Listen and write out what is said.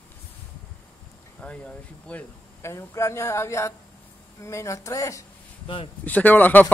Ay, a ver si puedo. En Ucrania había -3. Y se lleva la gafa.